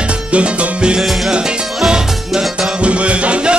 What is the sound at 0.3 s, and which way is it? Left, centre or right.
Salsa music, right.